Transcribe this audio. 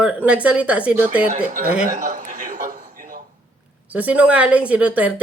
Nagsalita si Duterte. Eh. I'm not really, but you know. So sinungaling si Duterte.